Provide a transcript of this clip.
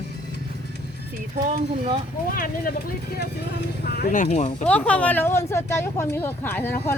สีทองคุณเนาะ เมื่อวานนี่แหละบักรีบเที่ยวซื้อให้มันขาย พวกในหัวมันก็ โอ้ เขาว่าเราโอนเสื้อใจอยู่คนมีหัวขายนะคน